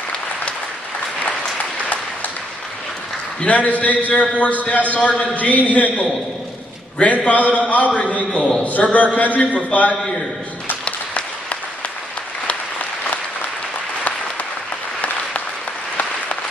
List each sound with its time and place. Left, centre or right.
3.3 s a man's voice: left
8.3 s a man's voice: left
8.6 s a man's voice: left
10.9 s applause: left